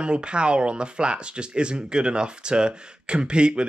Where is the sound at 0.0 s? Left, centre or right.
Right.